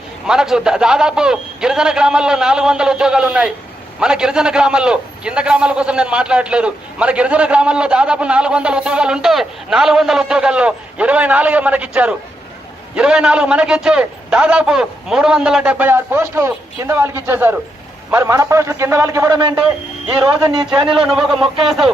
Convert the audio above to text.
మనకు దాదాపు గిరిజన గ్రామాల్లో 400 ఉద్యోగాలు ఉన్నాయి. మన గిరిజన గ్రామాల్లో, కింద గ్రామాల కోసం నేను మాట్లాడట్లేదు, మన గిరిజన గ్రామాల్లో దాదాపు 400 ఉద్యోగాలు ఉంటే 400 ఉద్యోగాల్లో 24 మనకి ఇచ్చారు. 24 మనకిచ్చే దాదాపు 376 పోస్టులు కింద వాళ్ళకి ఇచ్చేశారు. మరి మన పోస్టులు కింద వాళ్ళకి ఇవ్వడం ఏంటి? ఈ రోజు నీ చేనిలో నువ్వు ఒక మొక్క వేసావు.